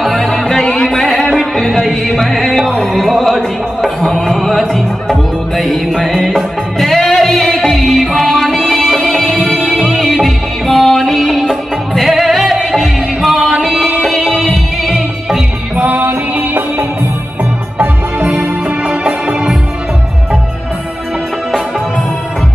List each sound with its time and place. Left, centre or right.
0.0 s music: centre
15.7 s music: right
18.9 s music: centre